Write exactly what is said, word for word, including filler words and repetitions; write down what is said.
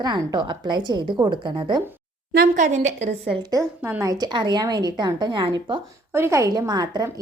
കേട്ടോ അപ്ലൈ ചെയ്ത് കൊടുക്കണത്. നമുക്കതിന്റെ റിസൾട്ട് നന്നായിട്ട് അറിയാൻ വേണ്ടിയിട്ടാണ് കേട്ടോ ഞാനിപ്പോൾ ഒരു കയ്യിൽ മാത്രം.